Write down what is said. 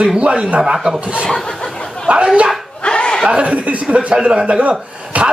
우환이 있나 봐, 아까부터. 알았냐? 알았냐? 잘 들어간다. 그러면 다.